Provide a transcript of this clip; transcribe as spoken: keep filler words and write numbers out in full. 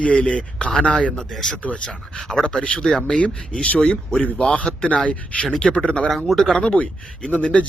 യിലെ കാന എന്ന ദേശത്ത് വെച്ചാണ്. അവിടെ പരിശുദ്ധ അമ്മയും ഈശോയും ഒരു വിവാഹത്തിനായി ക്ഷണിക്കപ്പെട്ടിരുന്നു. അവരങ്ങോട്ട് കടന്നുപോയി. ഇന്ന് നിന്റെ.